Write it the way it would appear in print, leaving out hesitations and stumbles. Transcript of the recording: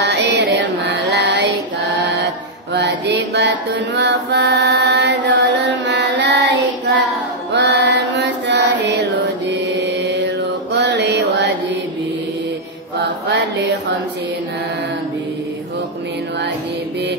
Sairil malaikat wajibatun wa fadlul malaikat wal mustahilu dilu kulli wajibi wa fadli khamsina bi hukmin wajibi.